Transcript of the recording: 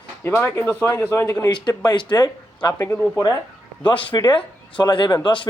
এভাবে কিন্তু 6 ইঞ্চি 6 ইঞ্চি কিন্তু step by step আপনি কিন্তু উপরে 10 ফিটে চলে যাবেন। 10।